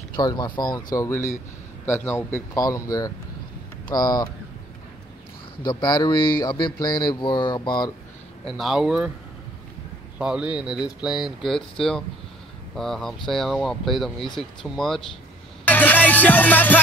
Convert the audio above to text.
Charge my phone, so really that's no big problem there. The battery, I've been playing it for about an hour probably, and it is playing good still. I'm saying I don't want to play the music too much.